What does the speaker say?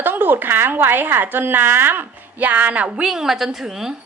ต้องดูดค้างไว้ค่ะ จนน้ำยาน่ะวิ่งมาจนถึง